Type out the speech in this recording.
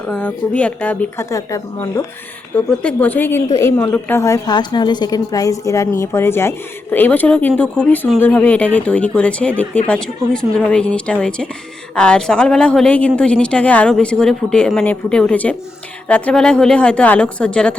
খুবই একটা বিখ্যাত একটা মণ্ডপ। তো প্রত্যেক বছরই কিন্তু এই মণ্ডপটা হয়, ফার্স্ট না হলে সেকেন্ড প্রাইজ এরা নিয়ে পরে যায়। তো এই বছরও কিন্তু খুবই সুন্দরভাবে এটাকে তৈরি করেছে, দেখতেই পাচ্ছ খুবই সুন্দরভাবে এই জিনিসটা হয়েছে। আর সকালবেলা হলেই কিন্তু জিনিসটাকে আরও বেশি করে ফুটে উঠেছে। রাত্রেবেলায় হলে হয়তো আলোকসজ্জাটা।